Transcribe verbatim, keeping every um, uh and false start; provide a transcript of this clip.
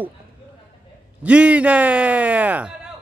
Di nè.